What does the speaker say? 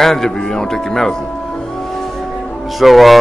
Advantage of you if you don't take your medicine. So.